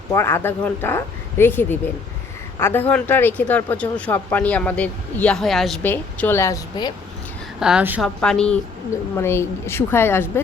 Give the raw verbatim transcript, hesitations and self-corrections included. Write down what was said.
পর আধা ঘন্টা রেখে দিবেন। আধা ঘন্টা রেখে দেওয়ার পর যখন সব পানি আমাদের ইয়া হয়ে আসবে, চলে আসবে, সব পানি মানে শুকায় আসবে।